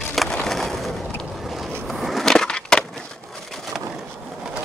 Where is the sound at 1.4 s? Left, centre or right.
Centre.